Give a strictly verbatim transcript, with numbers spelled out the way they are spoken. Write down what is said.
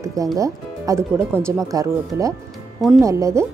சேர்த்துக்கோங்க. அது கூட கொஞ்சமாக கருவேப்பிலை, ஒன்று அல்லது.